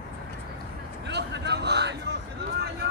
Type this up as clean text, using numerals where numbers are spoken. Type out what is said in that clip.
Леха, давай! Леха, давай!